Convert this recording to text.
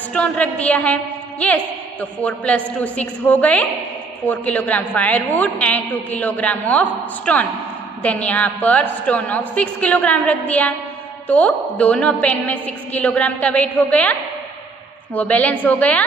Stone रख दिया है। यस, तो 4 + 2 6 हो गए, 4 kilogram firewood and 2 kilogram of stone. Then यहाँ पर stone of 6 kilogram रख दिया, तो दोनों पेन में 6 किलोग्राम का वेट हो गया, वो बैलेंस हो गया।